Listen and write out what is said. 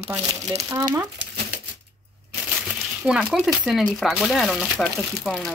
Compagno le ama. Una confezione di fragole, era un'offerta tipo a 1,50